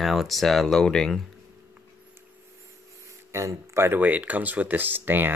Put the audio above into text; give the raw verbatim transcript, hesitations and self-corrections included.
Now it's uh, loading. And by the way, it comes with this stand.